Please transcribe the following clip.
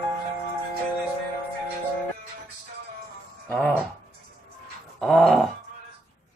Oh. Oh.